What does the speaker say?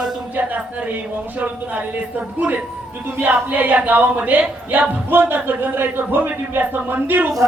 तुमच्यात असणारे हे वंशावळीतून आलेले सद्गुण आहेत की तुम्ही आपल्या या गावामध्ये या भगवंताचं गणरायाचं भव्य दिव्य असं मंदिर उभं.